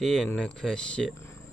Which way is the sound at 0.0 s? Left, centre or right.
Centre.